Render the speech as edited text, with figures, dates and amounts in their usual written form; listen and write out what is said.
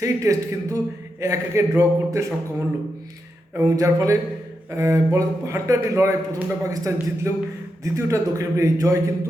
সেই টেস্ট কিন্তু 1-1 ড্র করতে সক্ষম হলো এবং যার ফলে হাড্ডাহাড্ডি লড়াই প্রথমটা পাকিস্তান জিতলেও দ্বিতীয়টা দক্ষিণ আফ্রিকা এই জয় কিন্তু।